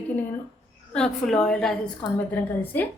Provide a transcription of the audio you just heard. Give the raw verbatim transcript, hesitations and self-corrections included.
నేను నాకు full oil రాసేసుకున్నాం ఇద్దరం కలిసి.